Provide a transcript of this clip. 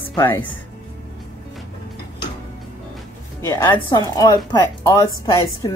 Spice. Yeah, add some allspice to